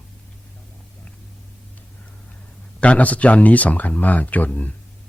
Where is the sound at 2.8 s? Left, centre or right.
Centre.